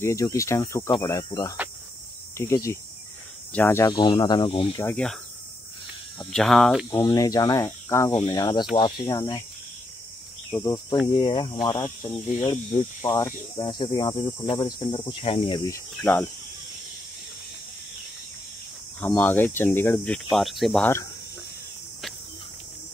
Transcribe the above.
ये जो कि इस टाइम सूखा पड़ा है पूरा। ठीक है जी, जहाँ जहाँ घूमना था मैं घूम के आ गया। अब जहाँ घूमने जाना है, कहाँ घूमने जाना, बस वापसी जाना है। तो दोस्तों ये है हमारा चंडीगढ़ ब्रिट पार्क। वैसे तो यहाँ पे भी खुला है पर इसके अंदर कुछ है नहीं अभी फ़िलहाल। हम आ गए चंडीगढ़ ब्रिट पार्क से बाहर।